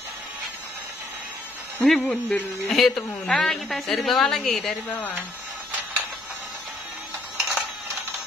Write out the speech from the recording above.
Ini mundur. Itu mundur. Ah, kita dari bawah lagi, dari bawah.